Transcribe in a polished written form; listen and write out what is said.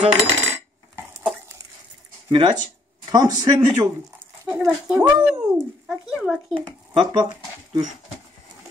Hazır. Miraç tam senlik oldu. Hadi bakayım. Bakayım bakayım. Bak bak. Dur.